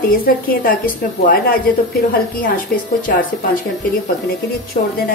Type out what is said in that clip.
तेज रखें ताकि इसमें बॉयल आ जाए। तो फिर हल्की आंच पे इसको 4 से 5 मिनट के लिए पकने के लिए छोड़ देना।